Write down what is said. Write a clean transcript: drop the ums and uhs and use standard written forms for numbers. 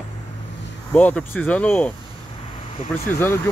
Bom, tô precisando de